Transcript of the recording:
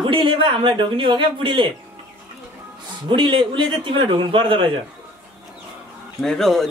बुढीले पो हामीलाई ढोक्ने हो क्या, बुढीले उसले चाहिँ तिमीलाई ढोक्नु पर्दो रहेछ। मेरो।